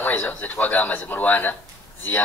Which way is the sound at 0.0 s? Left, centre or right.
Left.